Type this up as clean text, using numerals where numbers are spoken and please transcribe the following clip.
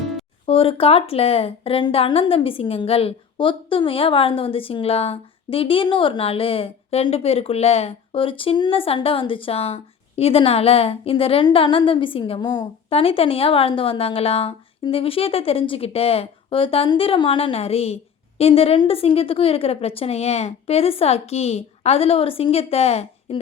ஒரு காட்டில் ரெண்டு அண்ணன் தம்பி சிங்கங்கள் ஒத்துமையாக வாழ்ந்து வந்துச்சுங்களா. திடீர்னு ஒரு நாள் ரெண்டு பேருக்குள்ள ஒரு சின்ன சண்டை வந்துச்சாம். இதனால் இந்த ரெண்டு அண்ணன் தம்பி சிங்கமும் தனித்தனியாக வாழ்ந்து வந்தாங்களாம். இந்த விஷயத்தை தெரிஞ்சுக்கிட்ட ஒரு தந்திரமான நரி இந்த ரெண்டு சிங்கத்துக்கும் இருக்கிற பிரச்சனையை பெருசாக்கி அதில் ஒரு சிங்கத்தை இந்த